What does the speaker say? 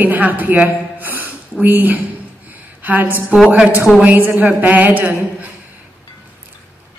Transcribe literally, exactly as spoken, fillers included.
Been happier. We had bought her toys and her bed and.